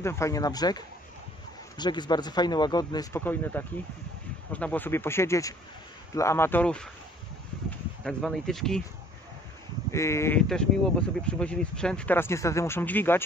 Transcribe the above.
Fajnie na brzeg. Brzeg jest bardzo fajny, łagodny, spokojny taki. Można było sobie posiedzieć. Dla amatorów tak zwanej tyczki. Też miło, bo sobie przywozili sprzęt. Teraz niestety muszą dźwigać.